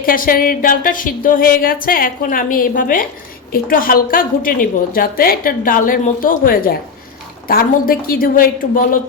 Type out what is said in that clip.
খেসারির ডালটা সিদ্ধ হয়ে গেছে। এখন আমি এভাবে একটু হালকা ঘুটে নিব যাতে এটা ডালের মতো হয়ে যায়। তার মধ্যে কি দেবো একটু বলো।